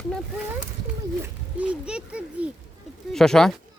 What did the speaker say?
На пояски мої і йди тоді. І тоді. Що?